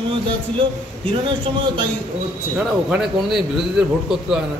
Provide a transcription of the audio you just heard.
যা ছিল হিরণের সময়ও তাই হচ্ছে। না না, ওখানে কোনোদিন বিরোধীদের ভোট করতে হয় না।